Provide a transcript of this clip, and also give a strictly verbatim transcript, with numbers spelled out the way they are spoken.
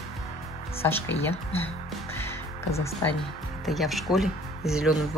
Сашка и я в Казахстане. Это я в школе с зеленым.